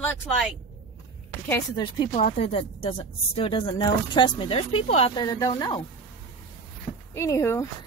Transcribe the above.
Looks like. In case if there's people out there that still doesn't know, trust me, there's people out there that don't know. Anywho.